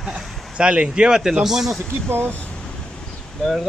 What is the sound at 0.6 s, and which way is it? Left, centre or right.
Speech, right.